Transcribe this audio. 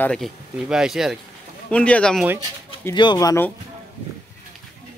আৰু কি নিবা আহিছে আৰু কি। কোন দিয়া যাম মই ইদিও মানুহ।